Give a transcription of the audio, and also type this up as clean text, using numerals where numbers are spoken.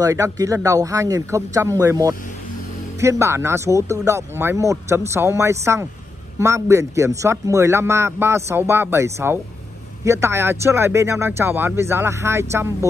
Đăng ký lần đầu 2011, phiên bản số tự động, máy 1.6, máy xăng, mang biển kiểm soát 15A36376. Hiện tại chiếc này bên em đang chào bán với giá là 240.